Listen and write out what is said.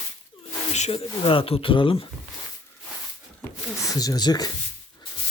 Şöyle bir rahat oturalım. Sıcacık.